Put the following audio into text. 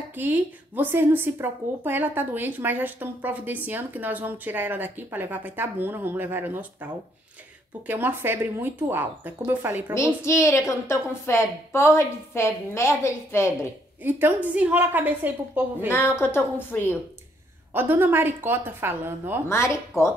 Aqui, vocês não se preocupam, ela tá doente, mas já estamos providenciando que nós vamos tirar ela daqui para levar para Itabuna, vamos levar ela no hospital, porque é uma febre muito alta, como eu falei pra você. Mentira, que eu não tô com febre, porra de febre, merda de febre. Então desenrola a cabeça aí pro povo ver. Não, que eu tô com frio. Ó, Dona Maricota falando, ó. Maricota.